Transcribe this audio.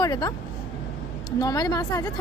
Arada normalde ben sadece